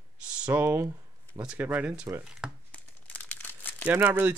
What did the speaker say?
So let's get right into it. Yeah, I'm not really